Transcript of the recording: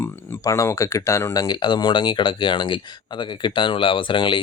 പണമൊക്കെ കിട്ടാനുണ്ടെങ്കിൽ അത് മുടങ്ങിക്കിടക്കുകയാണെങ്കിൽ അതൊക്കെ കിട്ടാനുള്ള അവസരങ്ങൾ.